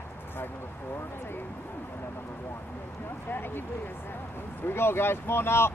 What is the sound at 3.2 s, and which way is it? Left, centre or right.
Speech, left.